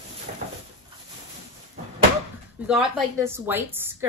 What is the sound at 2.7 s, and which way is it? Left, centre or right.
A woman's voice, centre.